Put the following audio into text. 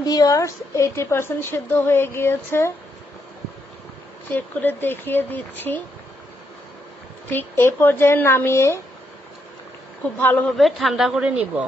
Viewers, 80% সেদ্ধ হয়ে গিয়েছে, চেক করে দেখিয়ে দিচ্ছি। ঠিক এই পর্যায়ে নামিয়ে খুব ভালোভাবে ঠান্ডা করে নিব।